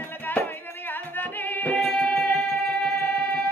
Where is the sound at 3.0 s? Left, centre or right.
Left.